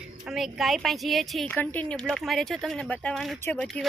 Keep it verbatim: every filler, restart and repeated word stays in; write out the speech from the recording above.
અમે ગાય પાસે જઈએ છીએ. કન્ટિન્યુ બ્લોગમાં રહેજો, તમને બતાવવાનું છે બધી.